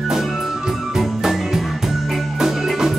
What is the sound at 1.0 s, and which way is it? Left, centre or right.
Music, centre.